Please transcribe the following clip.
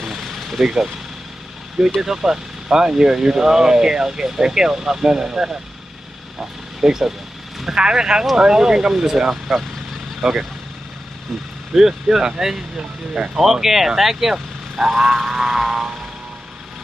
Take sir. You YouTuber? You YouTube. Okay, thank you. No. Take sir. ค้างนะครับ You can come this way. Come. Okay. You. Okay, thank you.